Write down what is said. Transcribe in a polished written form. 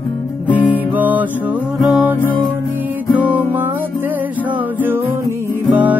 দিবস রজনী তোমাতে সজনী।